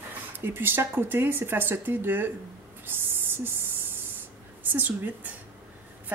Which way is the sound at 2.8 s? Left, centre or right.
Right.